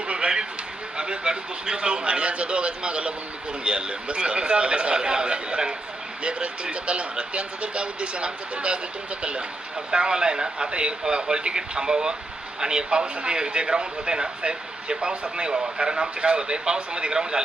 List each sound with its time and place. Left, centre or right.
0.1 s a sound: right
0.9 s speech: right
9.9 s speech: right
10.7 s speech: right
11.0 s speech: right